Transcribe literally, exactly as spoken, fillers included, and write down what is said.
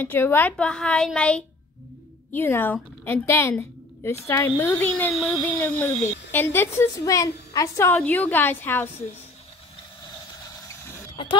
And you're right behind my, you know, and then you start moving and moving and moving. And this is when I saw you guys' houses. I told